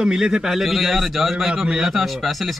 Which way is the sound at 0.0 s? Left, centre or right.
Centre.